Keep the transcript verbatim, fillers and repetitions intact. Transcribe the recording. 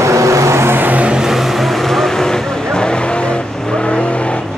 Doing everything he can.